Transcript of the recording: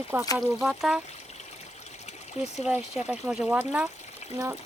Zwykła karłowata. Tu jest chyba jeszcze jakaś może ładna. No.